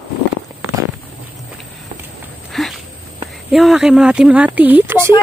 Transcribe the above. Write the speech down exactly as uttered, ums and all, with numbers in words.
Hah? Dia memakai melati-melati gitu sih.